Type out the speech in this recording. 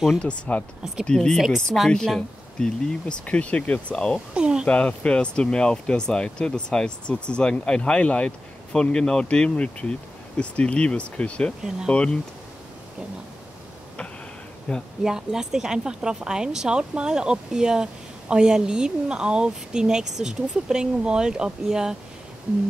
Und es hat die Es gibt einen Liebesküche. Sexwandler. Die Liebesküche gibt's auch. Ja. Da fährst du mehr auf der Seite. Das heißt sozusagen ein Highlight von genau dem Retreat ist die Liebesküche. Genau. Und ja. Ja, lasst dich einfach drauf ein. Schaut mal, ob ihr euer Lieben auf die nächste Stufe bringen wollt, ob ihr